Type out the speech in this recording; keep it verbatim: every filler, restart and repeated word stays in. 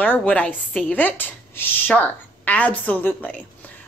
Would I save it? Sure, absolutely.